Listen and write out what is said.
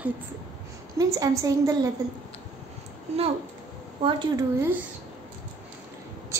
Helpful. Means I'm saying the level. Now what you do is